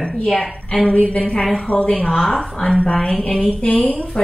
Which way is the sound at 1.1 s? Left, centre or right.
Left.